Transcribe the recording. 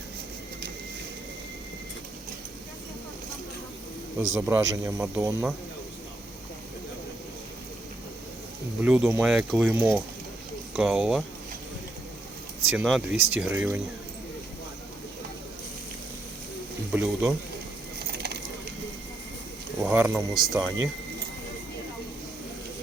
Зображення Мадонна. Блюдо має клеймо Калла. Ціна 200 гривень. Блюдо в гарному стані.